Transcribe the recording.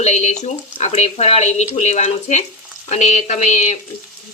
લઈ લઈશું. આપણે ફરાળી મીઠું લેવાનું છે અને તમે.